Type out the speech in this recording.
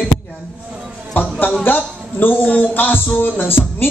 Po niyan, pagtanggap noong kaso ng submit.